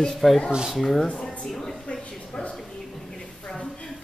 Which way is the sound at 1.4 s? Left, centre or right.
Centre.